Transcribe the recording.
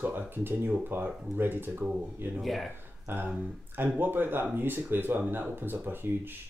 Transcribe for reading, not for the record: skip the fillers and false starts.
Got a continuo part ready to go, you know. Yeah. And what about that musically as well? I mean, that opens up a huge